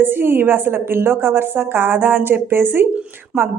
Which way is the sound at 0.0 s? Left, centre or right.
Right.